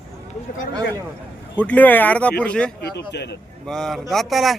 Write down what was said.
कुठली आहे? अर्धापूरची. YouTube channel. बर, दाताला?